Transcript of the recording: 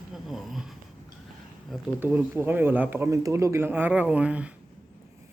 Oo. Natutulog po kami. Wala pa kaming tulog ilang araw. Ha.